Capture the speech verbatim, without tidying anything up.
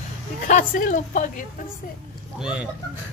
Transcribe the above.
Dikasih lupa gitu sih. Nih.